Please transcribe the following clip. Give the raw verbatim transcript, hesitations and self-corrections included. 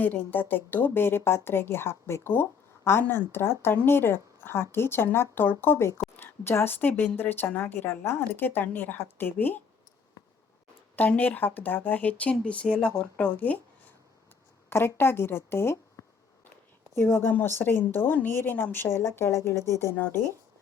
ನೀರಿಂದ ತೆಗೆದು ಬೇರೆ ಪಾತ್ರೆಗೆ ಹಾಕಬೇಕು. ಆನಂತರ ತಣ್ಣೀರು ಹಾಕಿ ಚೆನ್ನಾಗಿ ತೊಳ್ಕೊಬೇಕು. ಜಾಸ್ತಿ ಬೆಂದರೆ ಚೆನ್ನಾಗಿರಲ್ಲ, ಅದಕ್ಕೆ ತಣ್ಣೀರು ಹಾಕ್ತೀವಿ. ತಣ್ಣೀರು ಹಾಕಿದಾಗ ಹೆಚ್ಚಿನ ಬಿಸಿಯೆಲ್ಲ ಹೊರಟೋಗಿ ಕರೆಕ್ಟಾಗಿರುತ್ತೆ. ಇವಾಗ ಮೊಸರಿಂದು ನೀರಿನ ಅಂಶ ಎಲ್ಲ ಕೆಳಗಿಳಿದಿದೆ ನೋಡಿ.